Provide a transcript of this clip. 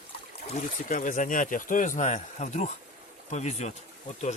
Дуже цікаве заняття. Хто його знає, а вдруг повезет. Вот тоже.